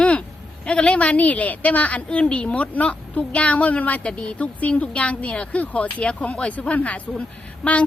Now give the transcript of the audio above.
แล้วก็เลยว่านี่แหละ แต่ว่าอันอื่นดีหมดเนาะ ทุกอย่างบ่แม่นว่าจะดีทุกสิ่งทุกอย่าง นี่แหละคือข้อเสียของอ้อยสุพรรณ 50 บาง